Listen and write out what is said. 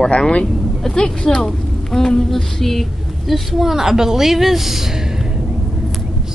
Haven't we? I think so. Let's see. This one, I believe, is.